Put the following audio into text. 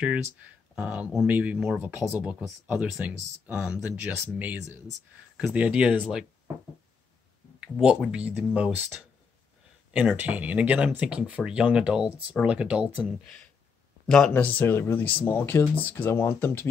Or maybe more of a puzzle book with other things than just mazes. Because the idea is like, what would be the most entertaining? And again, I'm thinking for young adults or like adults and not necessarily really small kids, because I want them to be